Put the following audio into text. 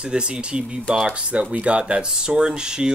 To this ETB box that we got that Sword and Shield.